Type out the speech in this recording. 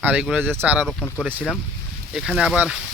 আর এগুলো যে চারা রোপণ করেছিলাম, এখানে আবার।